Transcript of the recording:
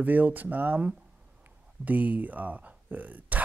Revealed, the